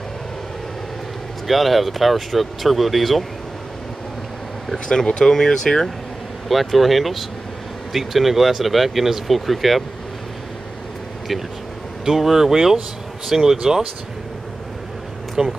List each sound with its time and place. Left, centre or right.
1.5 s speech: centre
4.8 s speech: centre
6.5 s speech: centre
12.0 s speech: centre
15.4 s speech: centre